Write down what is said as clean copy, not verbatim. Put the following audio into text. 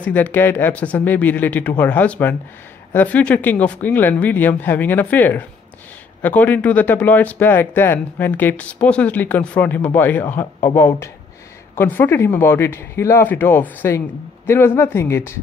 That Kate's absence may be related to her husband and the future King of England, William, having an affair. According to the tabloids back then, when Kate supposedly confronted him about it, he laughed it off, saying there was nothing it.